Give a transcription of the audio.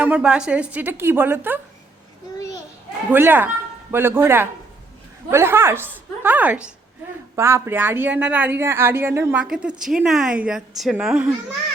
আমার বাসায় এসছি। এটা কি বলো তো? গোলা বলো, ঘোড়া বলে, হর্স হর্স। বাপরে, আরিয়ানার মাকে তো চেনাই যাচ্ছে না।